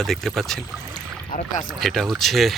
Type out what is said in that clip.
দেখতে পাচ্ছেন, এটা হচ্ছে।